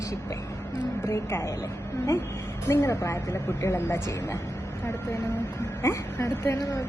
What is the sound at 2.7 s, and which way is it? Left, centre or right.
A woman's voice, left.